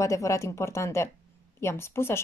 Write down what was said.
Adevărat importante. I-am spus așa.